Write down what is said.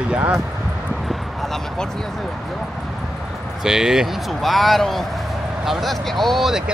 Ya. A lo mejor sí ya se vendió. Sí. Un Subaru. La verdad es que, oh, ¿de qué?